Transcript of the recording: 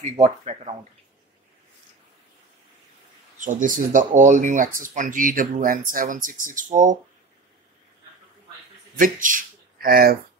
We got back around. So this is the all new access point GWN7664, which have